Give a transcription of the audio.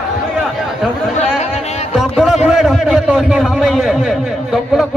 दोगड़ो कुड़े ढोकिए तो ही हमें ये दोगड़ो।